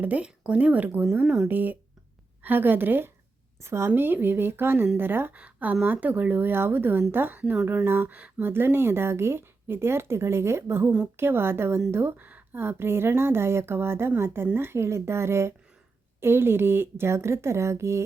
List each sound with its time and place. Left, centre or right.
0.0 s speech: centre
1.5 s a woman's voice: right